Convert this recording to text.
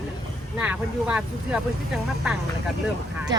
หน้าเพิ่นอยู่ว่าซุเทื่อเพิ่นคือจังมาตั้งแล้วก็เริ่มขาย